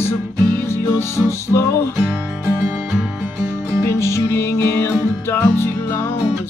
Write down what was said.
So easy or so slow. I've been shooting in the dark too long.